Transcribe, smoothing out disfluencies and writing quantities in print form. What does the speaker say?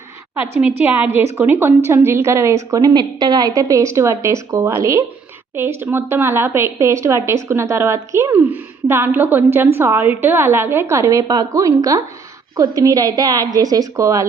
పచ్చిమిర్చి యాడ్ చేసుకొని కొంచెం జీలకర్ర వేసుకొని మెత్తగా అయితే పేస్ట్ పట్టేసుకోవాలి. పేస్ట్ మొత్తం అలా పేస్ట్ పట్టేసుకున్న తర్వాతకి దాంట్లో కొంచెం సాల్ట్, అలాగే కరివేపాకు, ఇంకా కొత్తిమీర అయితే యాడ్ చేసేసుకోవాలి.